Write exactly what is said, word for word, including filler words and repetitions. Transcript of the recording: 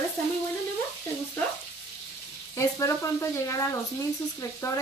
Está muy buena, mi amor, ¿te gustó? Espero pronto llegar a los mil suscriptores.